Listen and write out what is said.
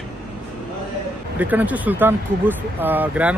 ఇప్పుడు ఇక్కడ నుంచి సుల్తాన్ ఖాబూస్ గ్రాండ్